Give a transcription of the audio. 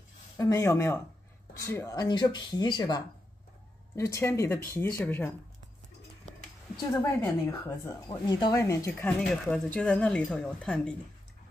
没有没有，是啊，你说皮是吧？你说铅笔的皮是不是？就在外面那个盒子，你到外面去看那个盒子，就在那里头有炭笔。